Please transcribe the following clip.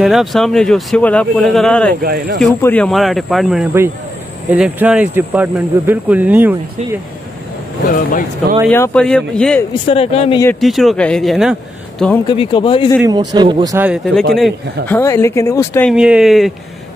जनाब सामने जो सिविल आपको नज़र आ रहा है, इसके ऊपर ही हमारा डिपार्टमेंट है भाई, इलेक्ट्रॉनिक्स डिपार्टमेंट जो बिल्कुल न्यू है, सही है। हाँ यहाँ पर ये इस तरह का है, ये टीचरों का एरिया है ना, तो हम कभी कभार इधर ही मोटरसाइकिल घुसा देते, लेकिन हाँ लेकिन उस टाइम ये।